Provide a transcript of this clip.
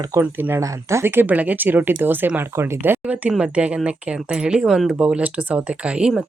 ಮಾಡ್ಕೊಂಡು ತಿನ್ನೋಣ ಅಂತ. ಅದಕ್ಕೆ ಬೆಳಗ್ಗೆ ಚಿರೋಟಿ ದೋಸೆ ಮಾಡ್ಕೊಂಡಿದ್ದೆ. ಇವತ್ತಿನ ಮಧ್ಯಾಹ್ನಕ್ಕೆ ಅಂತ ಹೇಳಿ ಒಂದು ಬೌಲಷ್ಟು ಸೌತೆಕಾಯಿ.